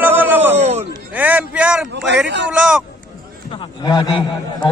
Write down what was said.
ল'ব, ল'ব। এম্পিয়াৰ হেৰিটো লওক।